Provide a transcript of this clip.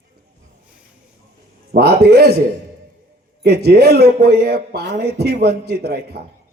વાત એ છે કે જે લોકોએ પાણીથી વંચિત રાખ્યા.